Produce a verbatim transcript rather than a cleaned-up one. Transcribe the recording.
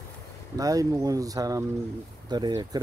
나이 묵은 사람들이.